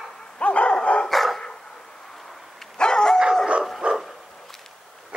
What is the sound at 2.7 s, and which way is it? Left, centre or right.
Dog, centre.